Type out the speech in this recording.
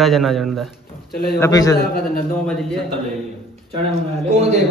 जाना जानदा। चले जाओ। पीछे से। 2 बजे लिए। चने मंगा ले। कौन?